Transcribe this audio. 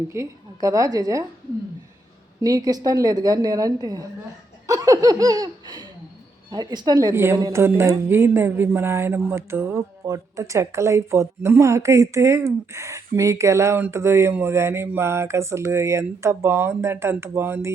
కదా జేజే, నీకు ఇష్టం లేదు కానీ నేనంటే ఇష్టం లేదు. ఎంతో నవ్వి నవ్వి మా నాయనమ్మతో పొట్ట చెక్కలైపోతుంది మాకైతే. మీకు ఎలా ఉంటుందో ఏమో కానీ మాకు అసలు ఎంత బాగుందంటే అంత బాగుంది.